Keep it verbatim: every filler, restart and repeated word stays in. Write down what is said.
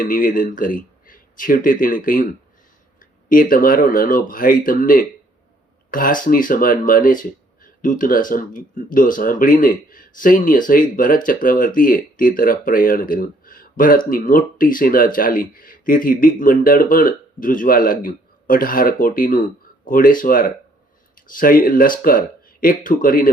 નિવેદન કરી. છેવટે તેણે કહ્યું, એ તમારો નાનો ભાઈ તમને ઘાસની સમાન માને છે. દૂતના શબ્દો સાંભળીને સૈન્ય સહિત ભરત ચક્રવર્તીએ તે તરફ પ્રયાણ કર્યું. ભરતની મોટી સેના ચાલી, તેથી દિગ્મંડળ પણ ધ્રુજવા લાગ્યું. અઢાર કોટીનું ઘોડેસવાર લશ્કર એકઠું કરીને.